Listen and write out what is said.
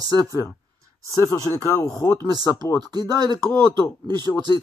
ספר שנקרא רוחות מספרות, כדאי לקרוא אותו, מי שרוצה.